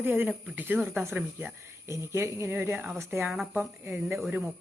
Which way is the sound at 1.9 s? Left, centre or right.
Right.